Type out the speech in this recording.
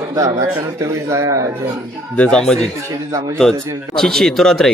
Da, dacă nu te uiți la ea, gen. Dezamăgit. Toți. Cici, tura 3.